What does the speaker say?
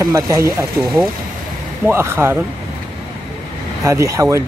تم تهيئته مؤخرا، هذه حوالي.